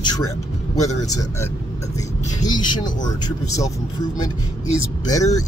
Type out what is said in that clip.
Trip, whether it's a vacation or a trip of self-improvement, is better.